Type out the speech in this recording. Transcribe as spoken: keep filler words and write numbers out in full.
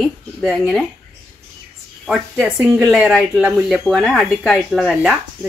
ഇത് ഇങ്ങനെ ഒറ്റ സിംഗിൾ ലെയർ ആയിട്ടുള്ള മുല്ലപ്പൂവാണ്, അടുക്കായിട്ടുള്ളതല്ല. ഇത്.